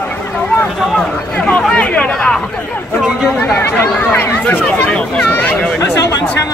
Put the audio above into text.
跑太远了吧？而今天的打将轮到第9棒。他想玩枪。